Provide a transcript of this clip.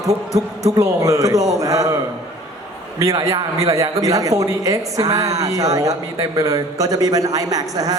ทุกโรงเลย ทุกโรงนะฮะ เออมีหลายอย่าง มีหลายอย่างก็มีทั้ง 4DX ใช่ไหมมีโอ้โห ใช่ครับ มีเต็มไปเลย ก็จะมีเป็น IMAX นะฮะ